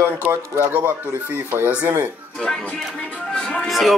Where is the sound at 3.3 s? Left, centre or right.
Left.